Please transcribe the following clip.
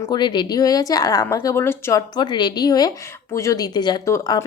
করে রেডি হয়ে গেছে, আর আমাকে বললো চটপট রেডি হয়ে পুজো দিতে যা। তো আমি।